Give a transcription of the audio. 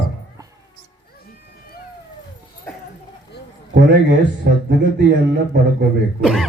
ಕೊನೆಗೆ ಸದ್ಗತಿಯನ್ನ ಪಡ್ಕೋಬೇಕು.